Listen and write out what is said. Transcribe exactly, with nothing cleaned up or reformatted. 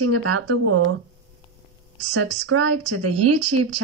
About the war. Subscribe to the YouTube channel.